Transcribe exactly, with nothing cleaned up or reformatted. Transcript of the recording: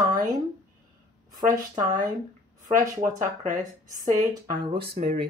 Thyme, fresh thyme, fresh watercress, sage and rosemary.